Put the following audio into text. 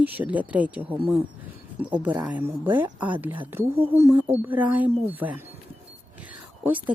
Що для третього ми обираємо Б, а для другого ми обираємо В. Ось.